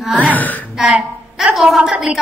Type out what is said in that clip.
Đây, các cô không thích đi.